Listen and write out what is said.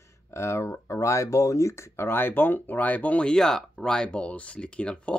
Ribonique، ribon هي ribose اللي كاينه الفوق.